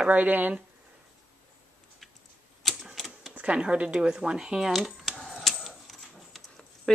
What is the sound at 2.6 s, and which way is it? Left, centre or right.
Typewriter, centre.